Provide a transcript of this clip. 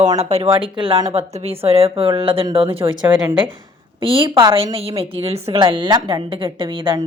ഓണപ്പരിപാടിക്കുള്ളതാണ് 10 piece ഒരേ ഉള്ളതുണ്ടോ എന്ന് ചോദിച്ചവരുണ്ട്. ഈ പറയുന്ന ഈ മെറ്റീരിയൽസുകളെല്ലാം 2 കെട്ട് വീതമുണ്ട്.